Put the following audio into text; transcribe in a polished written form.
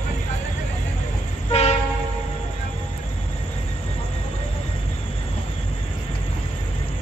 (no speech)